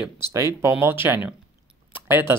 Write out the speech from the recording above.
стоит по умолчанию. Это